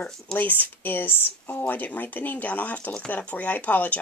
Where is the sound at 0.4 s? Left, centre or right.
Left.